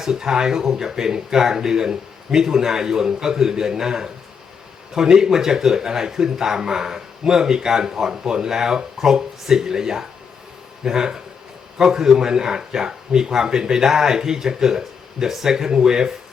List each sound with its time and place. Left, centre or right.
0.0 s speech: centre
4.9 s speech: centre